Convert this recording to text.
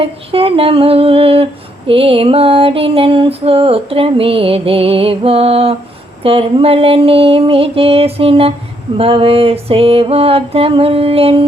లక్షణముల్ ఏమాడినన్ స్తోత్రమే దేవా. కర్మలనేమి చేసిన భవ సేవార్థముల్యన్.